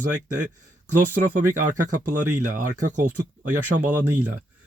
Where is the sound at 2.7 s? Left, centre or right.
Right.